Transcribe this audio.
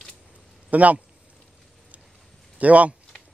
Tin không? Chịu không?